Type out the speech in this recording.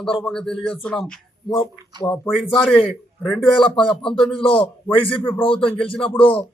సందర్భంగా తెలియజేస్తున్నాం. పోయినసారి 2019లో వైసీపీ ప్రభుత్వం గెలిచినప్పుడు.